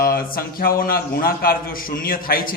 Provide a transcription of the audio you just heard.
સંખ્યાઓના ગુણાકાર જો શૂન્ય થાય છે.